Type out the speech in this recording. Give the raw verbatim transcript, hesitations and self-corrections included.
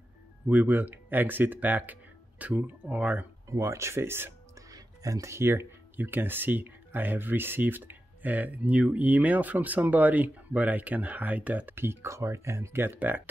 We will exit back to our watch face. And here you can see I have received a new email from somebody, but I can hide that P card and get back.